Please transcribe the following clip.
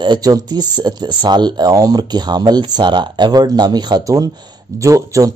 34 साल उम्र की हामिल सारा एवर्ड नामी खातून जो।